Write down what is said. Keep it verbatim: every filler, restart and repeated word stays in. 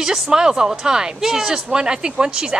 She just smiles all the time. Yeah. She's just one, I think once she's